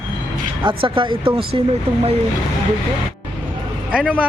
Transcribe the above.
At saka itong sino itong may dito? Ano mga